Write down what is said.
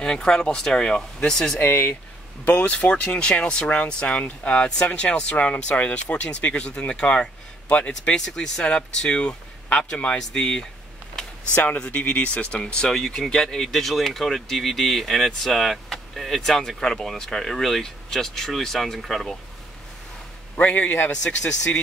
An incredible stereo. This is a Bose 14-channel surround sound. It's 7-channel surround, I'm sorry, there's 14 speakers within the car, but it's basically set up to optimize the sound of the DVD system. So you can get a digitally encoded DVD, and it sounds incredible in this car. It really just truly sounds incredible. Right here you have a 6-disc CD